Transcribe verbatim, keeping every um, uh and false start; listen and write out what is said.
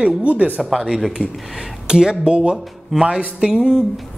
U desse aparelho aqui, que é boa, mas tem um